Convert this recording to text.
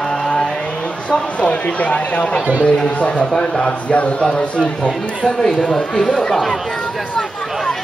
双手举起来，交准备上场单打，只要轮到的是统一三垒的第6棒。